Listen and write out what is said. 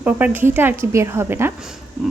Proper ঘিটা আর কি বের হবে না।